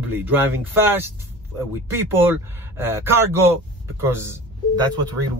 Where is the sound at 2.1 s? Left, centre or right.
Centre.